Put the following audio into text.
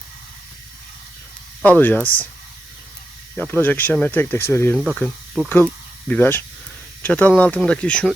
Alacağız. Yapılacak işlemleri tek tek söyleyelim. Bakın bu kıl biber. Çatalın altındaki şu.